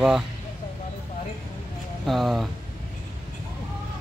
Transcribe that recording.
Ba.